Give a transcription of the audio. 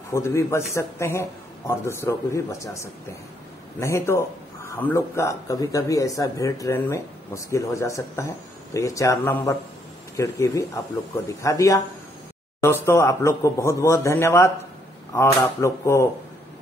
खुद भी बच सकते हैं और दूसरों को भी बचा सकते हैं। नहीं तो हम लोग का कभी कभी ऐसा भीड़ ट्रेन में मुश्किल हो जा सकता है। तो ये 4 नंबर खिड़की भी आप लोग को दिखा दिया। दोस्तों आप लोग को बहुत बहुत धन्यवाद और आप लोग को।